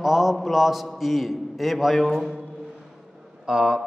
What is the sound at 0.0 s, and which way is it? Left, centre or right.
A man's voice, centre.